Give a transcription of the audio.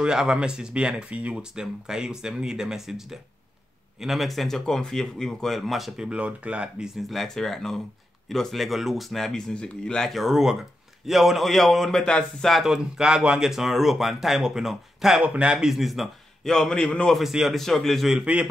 Yuh have a message behind it fi youths dem, 'cause youths dem need di message deh. It nuh mek sense yuh come fi even go help mash up yuh bloodclaat business like seh right now yuh just let go loose inna yuh business like yuh rogue. Yo, yo, unu better sort out, 'cause go and get some rope and tie him up, yuh know. Tie him up inna yuh business now. Yo, mi nuh even know if yuh see, yo, di struggle is real, people.